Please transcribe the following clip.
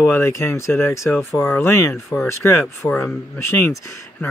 Why they came, said Axel, for our land, for our scrap, for our machines, and